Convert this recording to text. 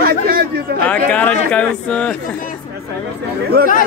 A cara de Caio San.